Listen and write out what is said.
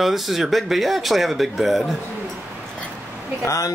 So this is your big bed. You actually have a big bed.